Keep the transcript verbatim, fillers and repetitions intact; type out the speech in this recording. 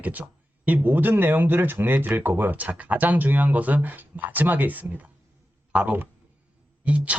있겠죠. 이 모든 내용들을 정리해 드릴 거고요. 자, 가장 중요한 것은 마지막에 있습니다. 바로 이천.